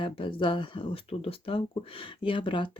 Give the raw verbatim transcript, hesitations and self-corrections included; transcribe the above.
За ось ту доставку я брати.